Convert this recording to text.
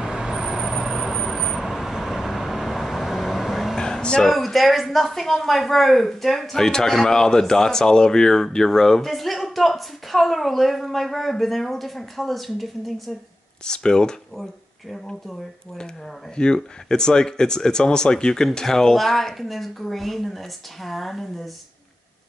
So, No, there is nothing on my robe. Don't tell my Are you talking about all the dots all over your robe? There's little dots of colour all over my robe, and they're all different colours from different things I've spilled or dribbled or whatever on it. It's almost like you can tell. Black, and there's green, and there's tan, and there's